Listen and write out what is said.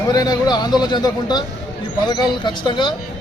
ఎవరైనా కూడా ఆందోళన చెందకుండా ఈ పథకాలను ఖచ్చితంగా.